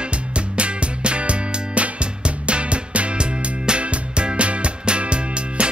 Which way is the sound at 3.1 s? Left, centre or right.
Right.